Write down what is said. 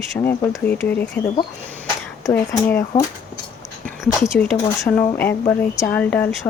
সঙ্গে একবার ধুয়ে টুয়ে রেখে দেবো। তো এখানে দেখো খিচুড়িটা বসানো, একবার এই চাল ডাল সব।